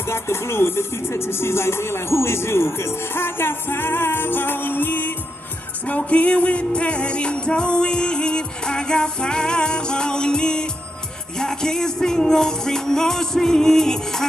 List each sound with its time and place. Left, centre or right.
0.0 s music: left
5.9 s music: left; by 14.2 s centre